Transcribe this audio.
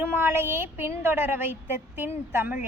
திருமாலையே பின்தொடர வைத்த தின் தமிழே.